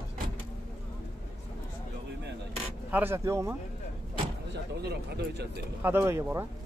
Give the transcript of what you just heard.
Yo'q emas aka. Xarajat yo'qmi? Xarajat ozroq ходовойchasi. Ходовойga bor, a?